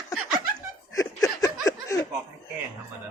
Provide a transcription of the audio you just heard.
บอกให้แกล้งครับวันนั้น